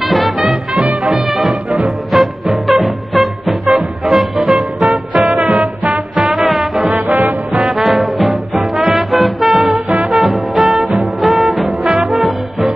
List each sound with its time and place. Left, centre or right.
0.1 s music: centre
6.3 s music: centre
6.9 s music: right
7.6 s music: centre